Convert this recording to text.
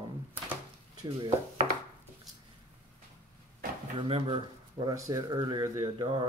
To it. If you remember what I said earlier, the Adara